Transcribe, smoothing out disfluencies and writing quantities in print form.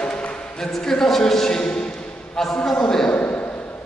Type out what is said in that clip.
別桁出身、春日野部屋。